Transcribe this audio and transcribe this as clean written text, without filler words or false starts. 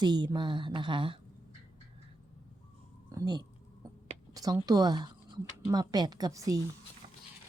4 มานะคะ นี่ สองตัว มา8กับ4